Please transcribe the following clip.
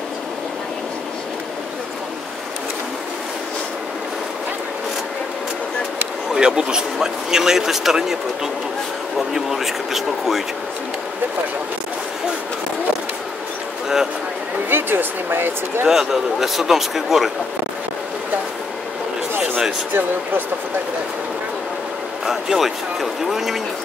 Я буду снимать не на этой стороне, поэтому буду вам немножечко беспокоить. Да, пожалуйста. Да. Вы видео снимаете, да? Да, Содомские горы. Да. Здесь начинается. Сделаю просто фотографию. А, делайте, делайте. Вы не меня.